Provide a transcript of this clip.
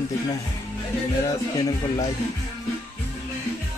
देखना है। मेरा चैनल को लाइक।